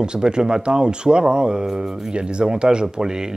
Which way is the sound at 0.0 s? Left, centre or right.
Right.